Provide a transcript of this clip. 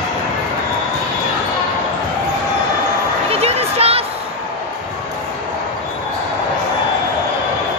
You can do this, Josh!